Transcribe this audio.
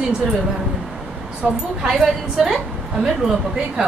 ଜିନିଷରେ ବ୍ୟବହାର ହୁଏ। ସବୁ ଖାଇବା ଜିନିଷରେ ଆମେ ଲୁଣ ପକାଇ ଖାଉ।